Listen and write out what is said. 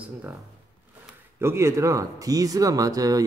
쓴다. 여기 얘들아, these가 맞아요?